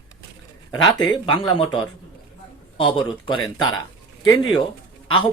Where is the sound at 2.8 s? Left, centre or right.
Centre.